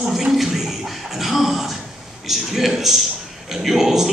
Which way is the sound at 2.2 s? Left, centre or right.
Centre.